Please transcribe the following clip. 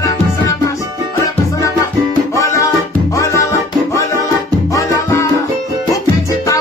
Olha lá, olha lá, olha lá, olha lá, olha lá. O quente tá.